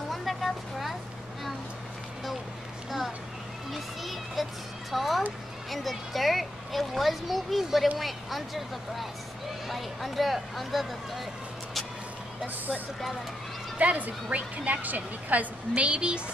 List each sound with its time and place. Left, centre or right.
0.1 s a sound: centre
3.7 s children playing: centre
4.9 s a child's voice: centre
13.7 s a woman's voice: right